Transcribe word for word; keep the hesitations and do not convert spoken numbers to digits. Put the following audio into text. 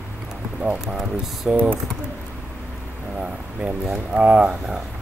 ມັນອອກມາ resolve ອ່າແມ່ນຫຍັງ R ນະ.